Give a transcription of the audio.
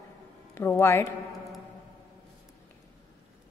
Provide.